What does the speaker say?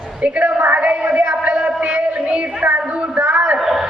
इकडं महागाईमध्ये आपल्याला तेल, मीठ, तांदूळ, डाळ.